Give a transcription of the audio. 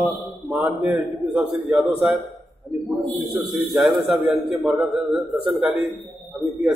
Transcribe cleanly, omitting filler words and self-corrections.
माननीय SDPO साहेब श्री यादव साहेब आणि police निरीक्षक श्री जायवे साहेब यांचे मार्गदर्शनाखाली आम्ही PI.